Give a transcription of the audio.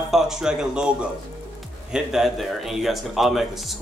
Fox Dragon logo. Hit that there, and you guys can automatically subscribe.